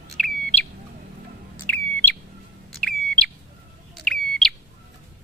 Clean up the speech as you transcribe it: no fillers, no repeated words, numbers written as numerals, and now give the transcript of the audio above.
(no speech)